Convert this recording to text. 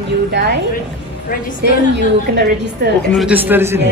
You die, register. Then you kena register. Oh, kena register di sini?